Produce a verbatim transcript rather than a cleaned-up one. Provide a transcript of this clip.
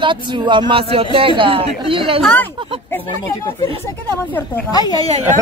To Amancio Ortega. You guys. Ay, espera que Amancio no se queda Amancio Ortega. Ay, ay, ay.